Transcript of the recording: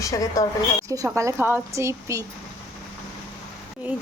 শাকের তরকারি। আজকে সকালে খাওয়া হচ্ছে ইপ্পি। এই।